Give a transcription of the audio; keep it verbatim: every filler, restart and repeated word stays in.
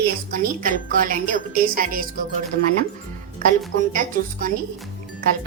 వేసుకొని కలుపుకోవాలండి. ఒకటేసారి వేసుకోకూడదు, మనం కలుపుకుంటా చూసుకొని కలప.